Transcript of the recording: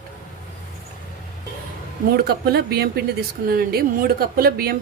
3 కప్పుల బియ్యం పిండి తీసుకున్నానండి. 3 కప్పుల బియ్యం.